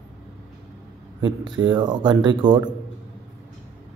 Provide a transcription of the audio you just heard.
with country code.